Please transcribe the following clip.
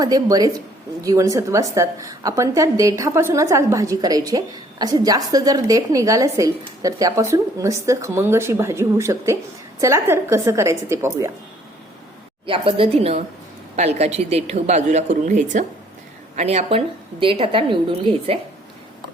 मध्ये बरेच जीवनसत्व असतात. आपण त्या देठापासूनच आज भाजी करायची आहे. असे जास्त जर देठ निघाल असेल तर त्यापासून मस्त खमंग अशी भाजी होऊ शकते. चला तर कसं करायचं ते पाहूया. या पद्धतीनं पालकाची देठ बाजूला करून घ्यायचं आणि आपण देठ आता निवडून घ्यायचं आहे.